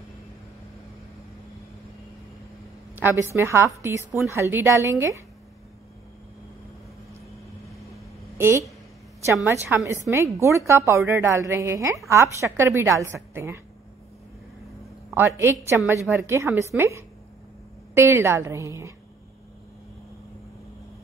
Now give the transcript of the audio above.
अब इसमें half tea spoon हल्दी डालेंगे। 1 चम्मच हम इसमें गुड़ का पाउडर डाल रहे हैं, आप शक्कर भी डाल सकते हैं। और 1 चम्मच भर के हम इसमें तेल डाल रहे हैं।